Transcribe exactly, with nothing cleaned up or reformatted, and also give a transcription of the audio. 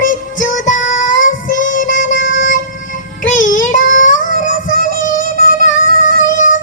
കുറിച്ചുദാസീനനായി ക്രീഡാരസലീനനായ.